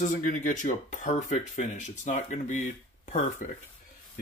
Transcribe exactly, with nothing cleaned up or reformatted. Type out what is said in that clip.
This isn't gonna get you a perfect finish. It's not gonna be perfect.